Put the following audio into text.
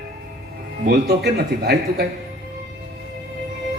બોલતો કેમ નથી ભાઈ તું કઈ?